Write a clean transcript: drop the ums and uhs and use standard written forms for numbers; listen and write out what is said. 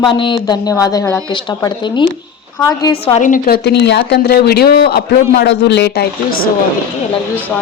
ಧನ್ಯವಾದ ಹೇಳೋಕೆ ಇಷ್ಟಪಡ್ತೀನಿ. ಹಾಗೆ ಸಾರಿನೂ ಕೇಳ್ತೀನಿ, ಯಾಕಂದರೆ ವಿಡಿಯೋ ಅಪ್ಲೋಡ್ ಮಾಡೋದು ಲೇಟ್ ಆಯಿತು. ಸೊ ಅದಕ್ಕೆ ಎಲ್ಲರಿಗೂ ಸಾರಿ.